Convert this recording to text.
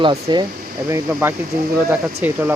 আছে এবং একদম বাকি জিনিসগুলো দেখাচ্ছে। এটা হলো।